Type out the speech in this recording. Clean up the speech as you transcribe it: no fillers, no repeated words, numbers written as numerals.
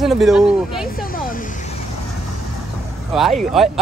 Quem é seu nome? Ai,